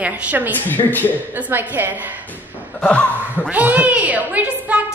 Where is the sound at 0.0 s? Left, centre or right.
Right.